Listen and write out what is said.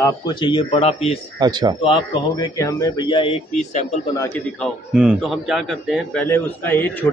आपको चाहिए बड़ा पीस। अच्छा। तो आप कहोगे कि हमें भैया एक पीस सैंपल बना के दिखाओ, तो हम क्या करते हैं, पहले उसका एक छोटा।